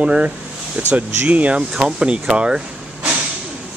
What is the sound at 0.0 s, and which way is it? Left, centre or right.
Speech, right.